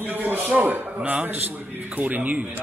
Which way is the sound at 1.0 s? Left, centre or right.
Right.